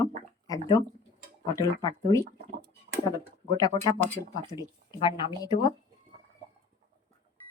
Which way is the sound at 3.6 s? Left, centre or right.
Centre.